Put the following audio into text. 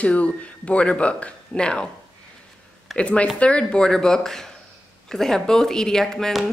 To border book now. It's my third border book because I have both Edie Eckmans.